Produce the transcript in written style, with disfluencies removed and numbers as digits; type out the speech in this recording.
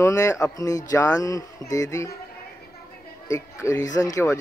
उन्होंने अपनी जान दे दी एक रीज़न के वजह।